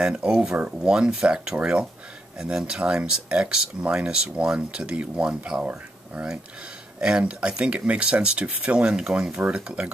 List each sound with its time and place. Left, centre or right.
0.0 s speech: centre